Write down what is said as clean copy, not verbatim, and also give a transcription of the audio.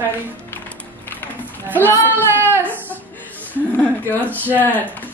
Ready? Flawless! Good shit.